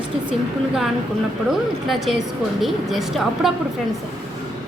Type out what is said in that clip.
Just సింపుల్గా అనుకున్నప్పుడు ఇట్లా చేసుకోండి, జస్ట్ అప్పుడప్పుడు ఫ్రెండ్స్.